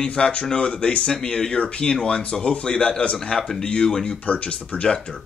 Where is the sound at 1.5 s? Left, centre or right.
Left.